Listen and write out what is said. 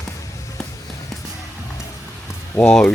와,